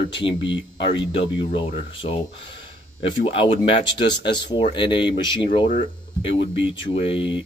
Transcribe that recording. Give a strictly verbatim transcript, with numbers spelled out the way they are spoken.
thirteen B R E W rotor. So if you, I would match this S four N A machine rotor, it would be to a